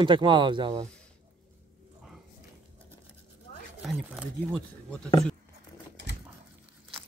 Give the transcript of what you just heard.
Так мало взяла. Аня, подойди вот отсюда.